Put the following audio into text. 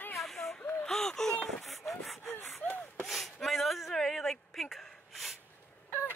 My nose is already like pink.